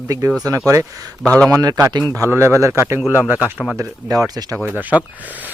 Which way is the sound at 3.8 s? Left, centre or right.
Right.